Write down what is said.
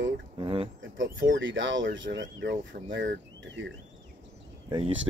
And put $40 in it and drove from there to here. And you still